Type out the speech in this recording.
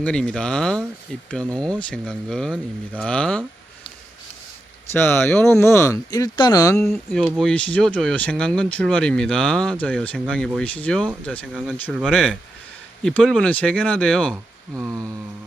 생강근입니다. 입변호 생강근입니다. 자, 요 놈은 일단은 요 보이시죠? 요 생강근 출발입니다. 자, 요 생강이 보이시죠? 자, 생강근 출발에 이 벌브는 3개나 돼요.